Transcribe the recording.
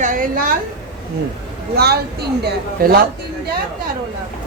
লাল লাল তিনটা, লাল তিনটা 13 লাখ।